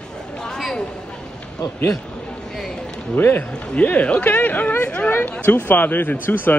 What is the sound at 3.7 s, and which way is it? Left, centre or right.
Speech, left.